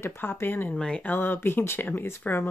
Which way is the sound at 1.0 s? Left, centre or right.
Left.